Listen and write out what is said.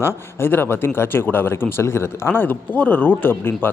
தான் ஹைதராபாத்தின் காச்சிகுடா வரைக்கும் செல்கிறது. ஆனால் இது போகிற ரூட் அப்படின்னு.